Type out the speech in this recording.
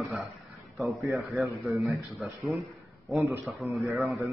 Τα οποία χρειάζονται να εξεταστούν. Όντως τα χρονοδιαγράμματα είναι